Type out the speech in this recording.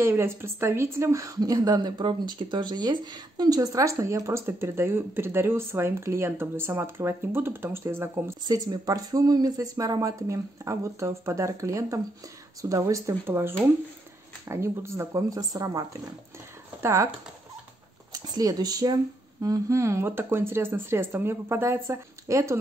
Я являюсь представителем, у меня данные пробнички тоже есть. Но ничего страшного, я просто передарю своим клиентам. То есть сама открывать не буду, потому что я знакома с этими парфюмами, с этими ароматами. А вот в подарок клиентам с удовольствием положу. Они будут знакомиться с ароматами. Так, следующее. Угу, вот такое интересное средство мне попадается. Это у